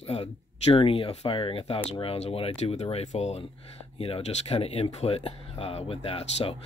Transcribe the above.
journey of firing 1,000 rounds and what I do with the rifle, and, you know, just kind of input with that. So